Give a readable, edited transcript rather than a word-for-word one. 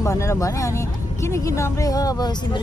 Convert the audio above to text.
भनेर भने। अनि किन किन राम्रै हो अब।